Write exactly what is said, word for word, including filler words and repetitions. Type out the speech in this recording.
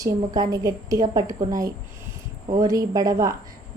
ముఖాన్ని గట్టిగా పట్టుకున్నాయి. ఓరి బడవా!